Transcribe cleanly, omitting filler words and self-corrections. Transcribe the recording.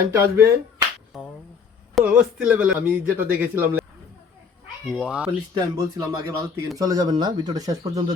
আসবে অস্থির লেভেলে। আমি যেটা দেখেছিলাম লিস্টে আমি বলছিলাম আগে বাজার থেকে চলে যাবেন না, ভিডিওটা শেষ পর্যন্ত।